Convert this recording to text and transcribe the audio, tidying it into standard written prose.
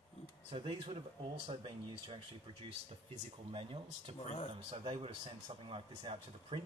So these would have also been used to actually produce the physical manuals to print them. So they would have sent something like this out to the print.